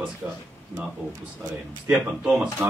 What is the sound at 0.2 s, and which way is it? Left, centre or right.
Speech, centre.